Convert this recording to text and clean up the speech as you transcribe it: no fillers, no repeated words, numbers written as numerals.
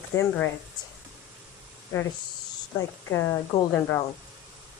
Them red, reddish, like golden brown.